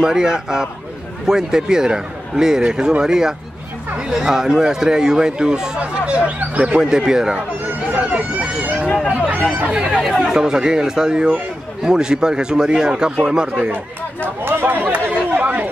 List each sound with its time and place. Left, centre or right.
0.0 s speech: centre
8.1 s speech: right
10.0 s speech: centre
14.2 s speech: right
15.3 s chatter: right